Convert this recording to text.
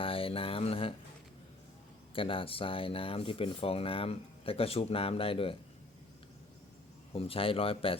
ายน้ำนะฮะ กระดาษทรายน้ำที่เป็นฟองน้ำแต่ก็ชุบน้ำได้ด้วย ผมใช้